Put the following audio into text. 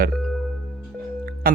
அந்த